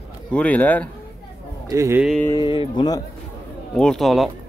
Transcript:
Ko'ringlar. Ehe, buni o'rtoqlar.